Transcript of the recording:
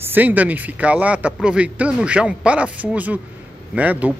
Sem danificar a lata, aproveitando já um parafuso, né, do